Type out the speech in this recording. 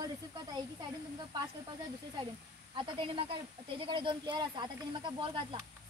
Receive करता एकी सायडीन, तुमकां पास करपाक जाय दुसरे सायडीन. आतां तेणी म्हाका, तेजे कडेन दोन प्लेयर आसा. आतां तेणी म्हाका बॉल घातला.